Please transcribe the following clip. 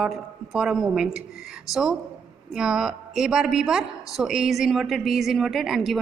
For a moment. So A bar B bar, so A is inverted, B is inverted and given.